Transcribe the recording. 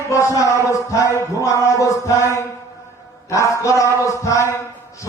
বসা অবস্থায়, ঘুমানো অবস্থায়, কাজ করা অবস্থায়।